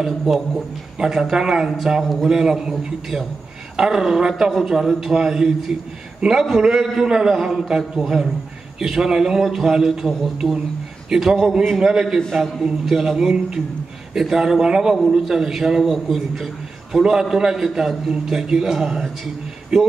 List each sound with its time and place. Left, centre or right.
0.0 s a man's voice: centre
3.7 s a sound: centre
4.0 s a man's voice: centre
6.6 s a man's voice: centre
12.3 s a man's voice: centre
12.8 s a man's voice: centre